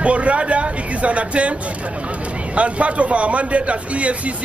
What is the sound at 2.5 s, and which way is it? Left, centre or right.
Speech, right.